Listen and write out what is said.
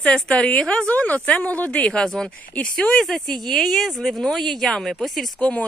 Це старий газон, оце молодий газон. І все із-за цієї зливної ями по сільському.